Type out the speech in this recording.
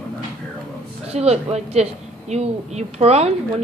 See, look, like this. You prone when.